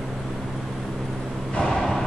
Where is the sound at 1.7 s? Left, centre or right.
Centre.